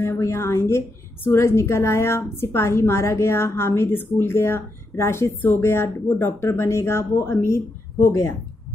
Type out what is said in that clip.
हैं वो यहाँ आएंगे। सूरज निकल आया, सिपाही मारा गया, हामिद स्कूल गया, राशिद सो गया, वो डॉक्टर बनेगा, वो अमीर हो गया।